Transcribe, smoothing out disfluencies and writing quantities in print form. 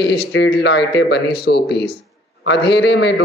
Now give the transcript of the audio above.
Street लाइटें बनी show piece. अंधेरे में।